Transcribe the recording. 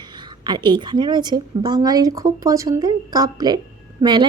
আর এইখানে রয়েছে বাঙালির খুব পছন্দের কাপ প্লেট। মেলা।